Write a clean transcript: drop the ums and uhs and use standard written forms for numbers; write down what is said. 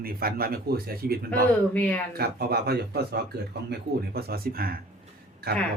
นี่ฝันว่าแม่ครูเสียชีวิตแม่นบ่ เออแม่น ครับเพราะว่าพศเกิดของแม่ครูนี่พศ15ครับ ค่ะ